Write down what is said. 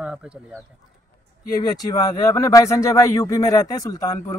वहाँ पे चले जाते हैं। ये भी अच्छी बात है। अपने भाई संजय भाई यूपी में रहते हैं, सुल्तानपुर।